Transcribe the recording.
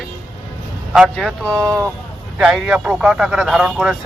আর যেহেতু ডায়রিয়া প্রকট আকারে ধারণ করেছে।